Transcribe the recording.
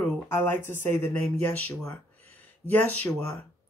I like to say the name Yeshua. Yeshua.